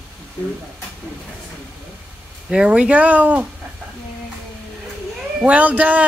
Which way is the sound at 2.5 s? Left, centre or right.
Centre.